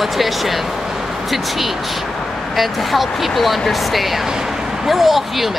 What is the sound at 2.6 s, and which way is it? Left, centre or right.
Speech, centre.